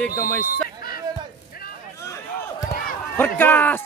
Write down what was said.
एकदमै प्रकाश।